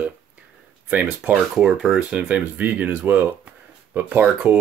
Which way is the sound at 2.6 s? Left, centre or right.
Right.